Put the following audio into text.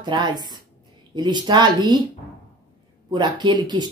Trás. Ele está ali por aquele que